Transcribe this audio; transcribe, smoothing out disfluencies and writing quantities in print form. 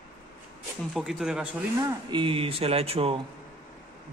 Un poquito de gasolina y se la echo.